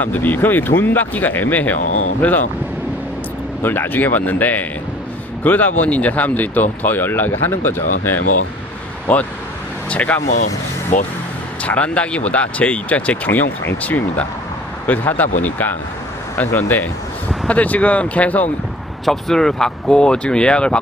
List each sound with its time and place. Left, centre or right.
0.0 s speech: left
3.6 s speech: left
11.6 s speech: centre
19.0 s speech: centre